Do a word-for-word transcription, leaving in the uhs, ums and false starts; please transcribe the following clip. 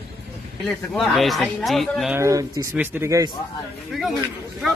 Guys, nag nag-chismis diri guys.